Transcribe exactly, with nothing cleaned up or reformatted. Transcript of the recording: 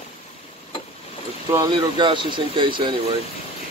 Let's throw a little gas just in case anyway.